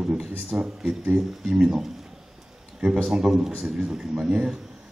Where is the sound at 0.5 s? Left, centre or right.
Centre.